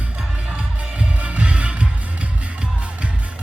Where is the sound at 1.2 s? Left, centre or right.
Right.